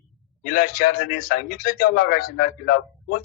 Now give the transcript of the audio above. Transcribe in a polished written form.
तिला चार जणी सांगितलं त्या वाघाची नादी लागू.